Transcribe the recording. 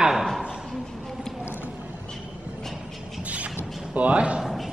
Balance. Push.